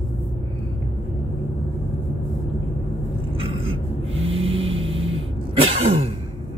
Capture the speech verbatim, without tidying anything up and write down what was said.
(no speech)